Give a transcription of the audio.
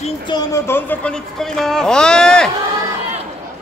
緊張のどん底に突っ込みます。おい。